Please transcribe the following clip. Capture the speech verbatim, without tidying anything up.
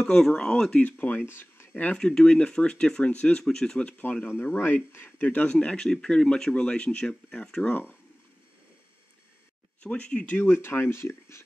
Look overall at these points, after doing the first differences, which is what's plotted on the right, there doesn't actually appear to be much of a relationship after all. So what should you do with time series?